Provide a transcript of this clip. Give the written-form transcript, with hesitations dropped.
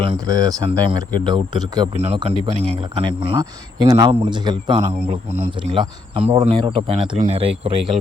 சந்தேகம் இருக்குது, டவுட் இருக்குது அப்படின்னாலும் கண்டிப்பாக நீங்கள் எங்களை கனெக்ட் பண்ணலாம். எங்களால் முடிஞ்ச ஹெல்ப்பை நாங்கள் உங்களுக்கு பண்ணுவோம், சரிங்களா? நம்மளோட நீரோட்ட பயணத்தில் நிறைய குறைகள்.